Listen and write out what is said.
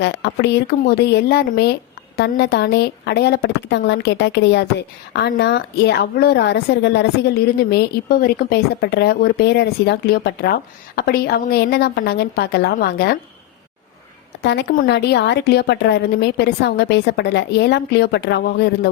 அப்படி இருக்கும்போது எல்லாருமே தன்னை தானே அடையாளப்படுத்திக்கிட்டாங்களான்னு கேட்டால் கிடையாது. ஆனால் அவ்வளோ ஒரு அரசர்கள் அரசிகள் இருந்துமே இப்போ வரைக்கும் பேசப்படுற ஒரு பேரரசி தான் கிளியோபட்ரா. அப்படி அவங்க என்ன தான் பண்ணாங்கன்னு பார்க்கலாம் வாங்க. தனக்கு முன்னாடி 6 கிளியோபட்ரா இருந்துமே பெருசாக அவங்க பேசப்படலை. 7ஆம் கிளியோபட்ராவாக இருந்த.